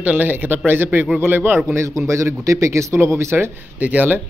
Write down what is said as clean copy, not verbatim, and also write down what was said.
তেনেহ'লে একেটা প্ৰাইজে পে' কৰিব লাগিব আৰু কোনোবাই যদি গোটেই পেকেজটো ল'ব বিচাৰে তেতিয়াহ'লে।